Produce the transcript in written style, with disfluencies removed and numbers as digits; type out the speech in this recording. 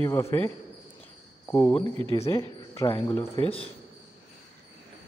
Of a cone, it is a triangular face.